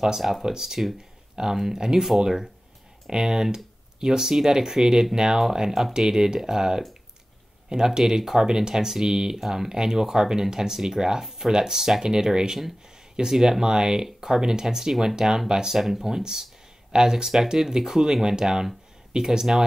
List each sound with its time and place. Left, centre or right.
0.0 s speech: centre
5.4 s speech: centre
5.9 s speech: centre
8.1 s speech: centre
15.8 s speech: centre
16.1 s speech: right